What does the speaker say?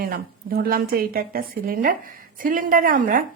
নিলাম, ধরলাম যে এইটা একটা সিলিন্ডার। সিলিন্ডারে আমরা